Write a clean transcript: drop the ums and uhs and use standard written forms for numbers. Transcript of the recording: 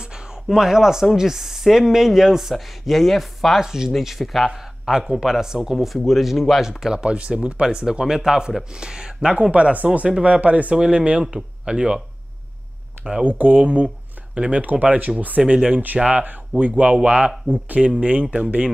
Uma relação de semelhança. E aí é fácil de identificar a comparação como figura de linguagem, porque ela pode ser muito parecida com a metáfora. Na comparação sempre vai aparecer um elemento ali, ó, o como, o elemento comparativo, o semelhante a, o igual a, o que nem também.